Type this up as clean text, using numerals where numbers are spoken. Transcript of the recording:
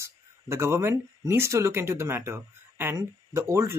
The government needs to look into the matter and the old